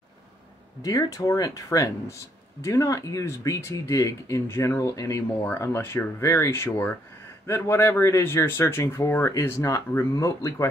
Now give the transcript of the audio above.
Dear torrent friends, do not use BTDig in general anymore unless you're very sure that whatever it is you're searching for is not remotely